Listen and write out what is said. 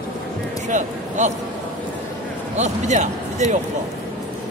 Uşaq, at. At bir də yoxla.